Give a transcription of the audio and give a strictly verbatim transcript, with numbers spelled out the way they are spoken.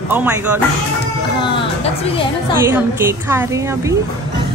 Oh my God. हाँ, दक्ष भी गया ना साथ। ये हम केक खा रहे हैं अभी।